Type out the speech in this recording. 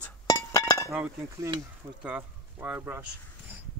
Now we can clean with a wire brush.